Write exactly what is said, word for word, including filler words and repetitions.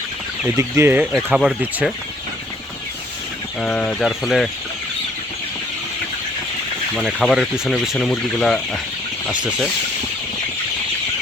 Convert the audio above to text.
এদিক দিয়ে খাবার দিচ্ছে, যার ফলে মানে খাবারের পিছনে পিছনে মুরগিগুলা আসতেছে।